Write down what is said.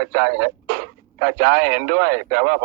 กระจายเห็นด้วย แต่ว่า